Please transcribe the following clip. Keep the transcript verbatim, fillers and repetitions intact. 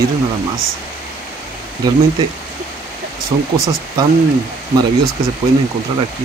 Miren nada más. Realmente son cosas tan maravillosas que se pueden encontrar aquí.